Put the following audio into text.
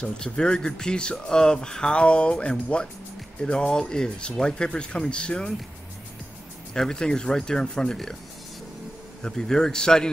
So it's a very good piece of how and what it all is. The white paper is coming soon. Everything is right there in front of you. It'll be very exciting.